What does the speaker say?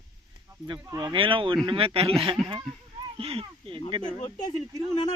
இந்த புகையெல்லாம் ஒண்ணுமே தெரியல. எங்க ரொட்டேஷன் திரும்பினா.